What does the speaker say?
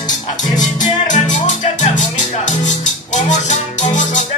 Aquí en mi tierra hay muchachas bonitas, como son de.